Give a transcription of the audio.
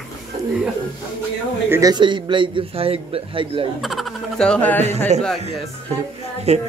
Kaya guys, sa high glide. So, hi vlog, yes.